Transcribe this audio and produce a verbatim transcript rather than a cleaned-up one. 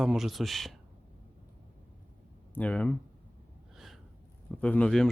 Może coś. Nie wiem. Na pewno wiem,